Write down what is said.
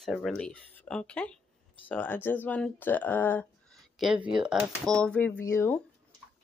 Relief. Okay, so I just wanted to give you a full review.